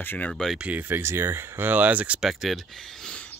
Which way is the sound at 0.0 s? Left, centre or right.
Left.